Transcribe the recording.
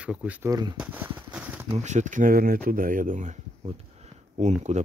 В какую сторону? Ну, все-таки, наверное, туда, я думаю. Вот он куда.